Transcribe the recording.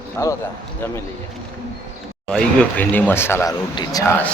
ચાલો ત્યાં જમી લઈએ. આવી ગયો ભીંડી મસાલા, રોટી, છાશ.